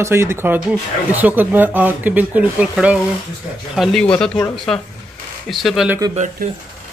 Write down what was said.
सा ये दिखा दूँ, इस वक्त मैं आग के बिल्कुल ऊपर खड़ा हूँ, खाली हुआ था थोड़ा सा, इससे पहले कोई बैठे।